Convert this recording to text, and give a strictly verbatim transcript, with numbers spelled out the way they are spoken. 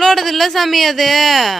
உங்களோடது இல்லை சாமி அது.